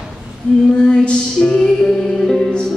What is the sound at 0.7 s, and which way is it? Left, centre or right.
Music, centre.